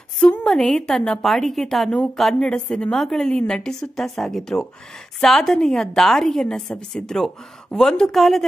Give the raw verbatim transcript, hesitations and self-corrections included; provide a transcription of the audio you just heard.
ಸುಮ್ಮನೆ ತನ್ನ ಪಾಡಿಗೆ ತಾನು ಕನ್ನಡ ಸಿನಿಮಾಗಳಲ್ಲಿ ನಟಿಸುತ್ತಾ ಸಾಗಿದ್ರು. ಸಾಧನೆಯ ದಾರಿಯನ್ನ ಸವಿಸಿದ್ರು. ಒಂದು ಕಾಲದಲ್ಲಿ.